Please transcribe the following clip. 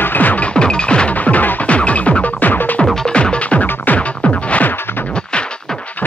(no speech)